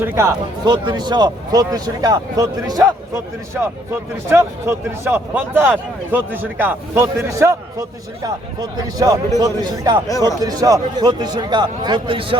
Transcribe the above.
টাকা, 3600, 3600 টাকা, 3600, 3600, 3600, 3650, 3600 টাকা, 3600, 3600 টাকা, 3600, 3600 টাকা, 3600, 3600, 3600।